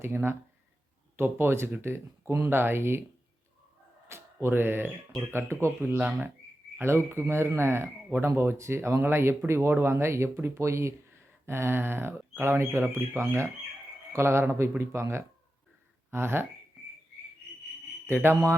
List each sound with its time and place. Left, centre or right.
0.0 s speech: right
4.1 s speech: right
5.8 s speech: right
6.7 s speech: right
18.1 s speech: right